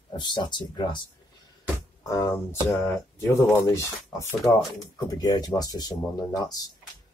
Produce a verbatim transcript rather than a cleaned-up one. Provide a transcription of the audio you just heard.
of static grass. And uh, the other one is, I forgot, it could be Gaugemaster or someone, and that's